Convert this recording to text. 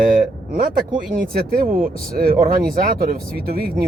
На таку ініціативу організаторів Світових днів.